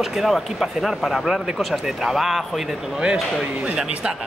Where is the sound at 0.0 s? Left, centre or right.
Centre.